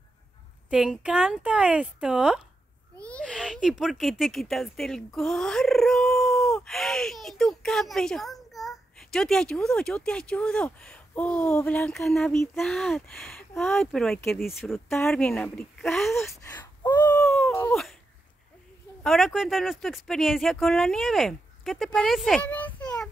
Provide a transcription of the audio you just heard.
¿Te encanta esto? Sí. ¿Y por qué te quitaste el gorro? ¿Y tu cabello? Yo te ayudo, yo te ayudo. Oh, Blanca Navidad. Ay, pero hay que disfrutar bien abrigados. Oh. Ahora cuéntanos tu experiencia con la nieve. ¿Qué te parece?